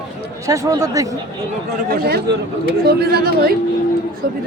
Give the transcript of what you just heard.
শেষ পর্যন্ত দেখি। ছবি।